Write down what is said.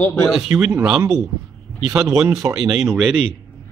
Well, if you wouldn't ramble, you've had 1:49 already.